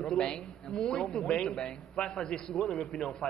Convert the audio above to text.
Entrou bem, muito bem. Vai fazer esse gol, na minha opinião, faz.